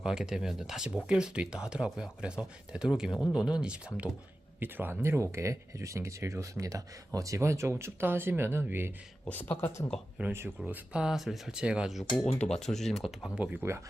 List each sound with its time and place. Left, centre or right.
0.0 s speech: centre
4.6 s speech: right
9.3 s speech: left
10.2 s speech: centre
11.0 s speech: centre
13.3 s speech: centre